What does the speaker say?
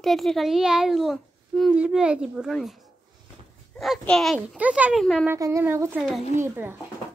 Te regalé algo, un libro de tiburones. Ok, tú sabes, mamá, que no me gustan los libros.